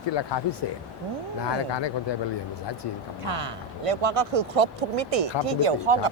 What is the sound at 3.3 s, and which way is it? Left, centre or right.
Speech, right.